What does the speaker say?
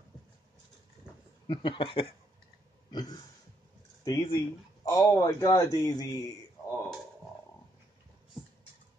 Daisy. Oh my god, Daisy. Oh.